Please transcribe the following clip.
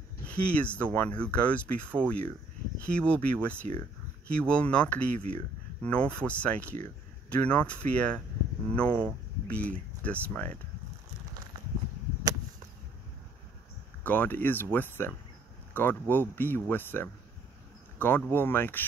He is the one who goes before you. He will be with you. He will not leave you, nor forsake you. Do not fear, nor be dismayed. God is with them. God will be with them. God will make